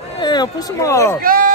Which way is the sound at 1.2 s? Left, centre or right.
Right.